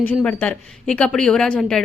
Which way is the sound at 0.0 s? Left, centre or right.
Centre.